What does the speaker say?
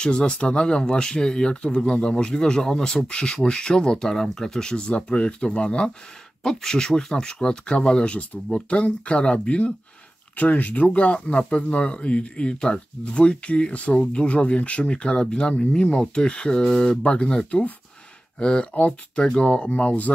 Się zastanawiam właśnie, jak to wygląda. Możliwe, że one są przyszłościowo, ta ramka też jest zaprojektowana pod przyszłych na przykład kawalerzystów, bo ten karabin, część druga na pewno i tak, dwójki są dużo większymi karabinami, mimo tych bagnetów, od tego Mausera.